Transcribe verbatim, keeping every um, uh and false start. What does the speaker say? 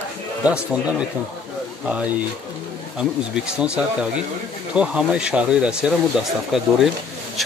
Дастонда метон, ай ҳами Ӯзбекистон сар карги то ҳамаи шаҳрҳои Россияро мо доставка дорем.